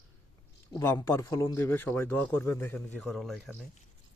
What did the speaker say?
Bumper ফলন দেবে, সবাই দোয়া করবেন। দেখেন যে করলা এখানে।